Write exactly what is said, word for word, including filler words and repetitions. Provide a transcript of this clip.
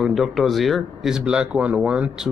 Inductors here. This black one, one, two.